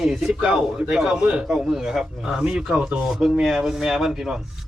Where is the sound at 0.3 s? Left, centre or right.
Centre.